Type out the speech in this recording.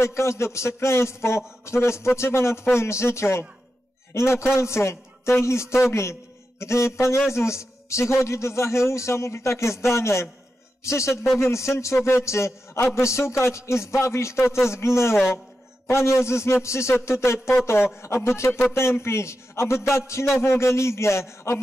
Każde przekleństwo, które spoczywa na twoim życiu. I na końcu tej historii, gdy Pan Jezus przychodzi do Zacheusza, mówi takie zdanie. Przyszedł bowiem Syn Człowieczy, aby szukać i zbawić to, co zginęło. Pan Jezus nie przyszedł tutaj po to, aby cię potępić, aby dać ci nową religię, aby